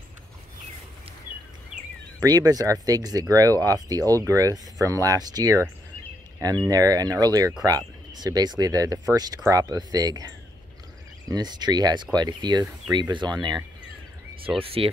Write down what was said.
Brebas are figs that grow off the old growth from last year, and they're an earlier crop. So basically they're the first crop of fig. And this tree has quite a few brebas on there. So we'll see if